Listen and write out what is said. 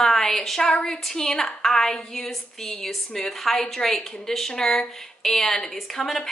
My shower routine, I use the USmooth Hydrate Conditioner, and these come in a